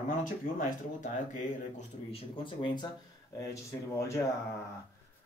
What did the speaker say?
Ma non c'è più il maestro votaio che le costruisce, di conseguenza ci si rivolge a